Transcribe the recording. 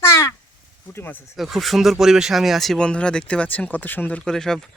পুঁটি মাছ আছে। তো খুব সুন্দর পরিবেশে আমি আছি বন্ধুরা, দেখতে পাচ্ছেন কত সুন্দর করে সব।